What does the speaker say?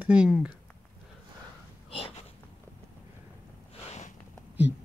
Thing.